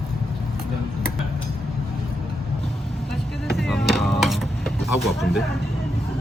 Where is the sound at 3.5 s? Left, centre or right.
Centre.